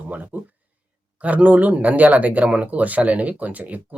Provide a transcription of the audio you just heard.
మనకు కర్నూలు, నంద్యాల దగ్గర మనకు వర్షాలు అనేవి కొంచెం ఎక్కువ.